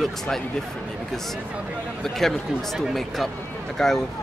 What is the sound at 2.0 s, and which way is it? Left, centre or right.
Speech, centre.